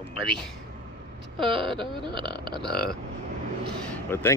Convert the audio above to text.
Buddy. But thank